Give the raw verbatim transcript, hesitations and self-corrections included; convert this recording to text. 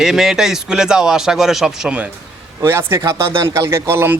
এই মেয়েটা স্কুলে যাওয়া আসা করে সব সময়, ওই আজকে খাতা দেন, কালকে কলম।